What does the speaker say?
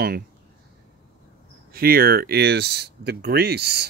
Here is the grease.